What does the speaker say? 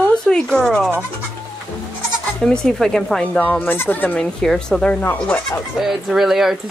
Sweet girl. Let me see if I can find them and put them in here so they're not wet outside. It's really hard to